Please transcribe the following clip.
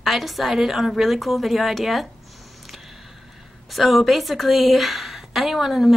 I decided on a really cool video idea. So basically, anyone in